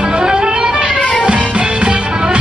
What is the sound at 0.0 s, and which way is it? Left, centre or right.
Music, right.